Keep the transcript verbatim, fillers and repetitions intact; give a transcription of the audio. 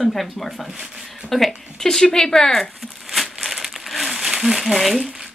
Sometimes more fun. Okay, tissue paper. Okay.